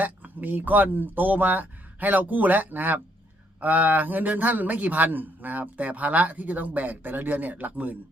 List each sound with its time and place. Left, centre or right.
0.0 s a man's voice: right